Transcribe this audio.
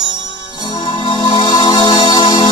(no speech)